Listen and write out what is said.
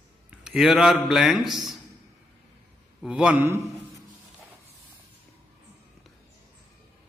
Here are blanks. 1.